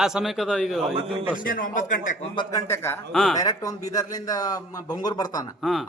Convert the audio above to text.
ಆ ಸಮಯಕ್ಕದ ಈಗ ಇದ್ದಿನ ಬಸ್? ಮುಂಜಾನೆ 9 ಗಂಟೆಗೆ, 9 ಗಂಟೆಕ ಡೈರೆಕ್ಟ್ ಒಂದ್ ಬೀದರ್ಲಿಂದ ಬಂಗೂರ್ ಬರ್ತಾನ.